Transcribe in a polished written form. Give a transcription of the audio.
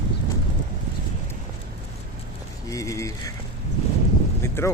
ఈ నిద్ర.